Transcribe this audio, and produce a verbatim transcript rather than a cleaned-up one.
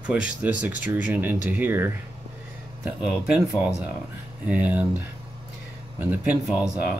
Push this extrusion into here, that little pin falls out, and when the pin falls out,